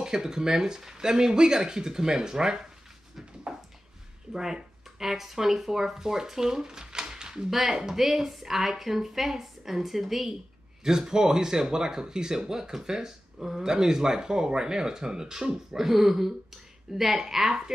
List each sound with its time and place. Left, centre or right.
0.0 s speech: right
3.5 s a sound: right
4.3 s a woman's voice: centre
10.8 s speech: right
15.8 s a woman's voice: centre